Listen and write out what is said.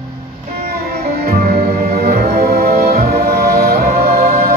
(no speech)